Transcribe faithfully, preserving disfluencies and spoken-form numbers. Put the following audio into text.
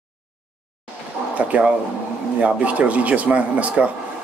Tak já, já bych chtěl říct, že jsme dneska